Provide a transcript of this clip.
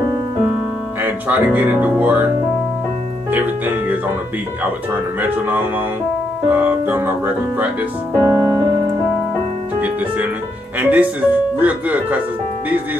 And try to get it to where everything is on the beat. I would turn the metronome on during my regular practice to get this in me. And this is real good because these